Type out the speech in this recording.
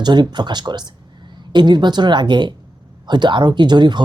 জরিপ প্রকাশ করেছে। এই নির্বাচনের আগে হয়তো আরও কি জরিপ।